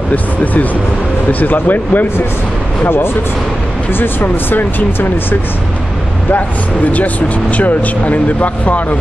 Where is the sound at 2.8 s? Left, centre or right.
Left.